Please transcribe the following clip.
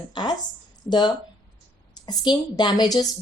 As the skin damages.